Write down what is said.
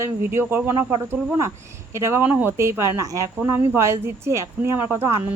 আমি ভিডিও করবো না, ফটো তুলবো না, এটা কখনো হতেই পারে না। এখন আমি ভয়েস দিচ্ছি, এখনই আমার কত আনন্দ।